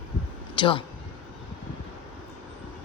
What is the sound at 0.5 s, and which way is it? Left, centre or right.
Speech, centre.